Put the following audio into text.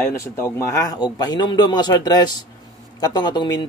Na sa taog maha og pahinumdom, mga swertres, katong atong.